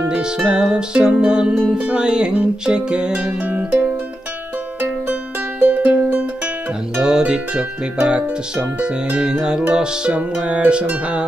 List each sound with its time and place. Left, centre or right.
0.1 s music: centre
3.4 s music: right
5.6 s music: right
7.0 s music: centre